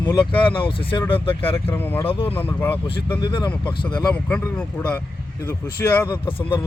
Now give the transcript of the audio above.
ಮೂಲಕ ನಾವು ಸಸಿ ನೆಡುವಂಥ ಕಾರ್ಯಕ್ರಮ ಮಾಡೋದು ನನಗೆ ಭಾಳ ಖುಷಿ ತಂದಿದೆ. ನಮ್ಮ ಪಕ್ಷದ ಎಲ್ಲ ಮುಖಂಡರಿಗೂ ಕೂಡ ಇದು ಖುಷಿಯಾದಂಥ ಸಂದರ್ಭ.